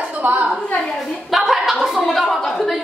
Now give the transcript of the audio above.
마. 나 발 닦았어 오자마자. 근데.